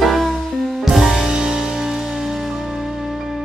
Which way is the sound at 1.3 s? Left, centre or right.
Right.